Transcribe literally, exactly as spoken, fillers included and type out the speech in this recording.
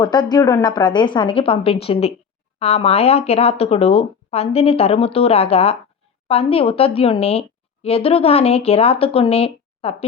ఉతద్యుడున్న ప్రదేశానికి పంపించింది. ఆ మాయా కిరాతకుడు పందిని తరుముతూ రాగా పంది ఉతద్యుణ్ణి ఎదురుగానే కిరాతకుణ్ణి తప్పి.